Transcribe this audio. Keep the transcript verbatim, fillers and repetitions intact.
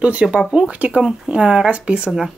Тут все по пунктикам э, расписано.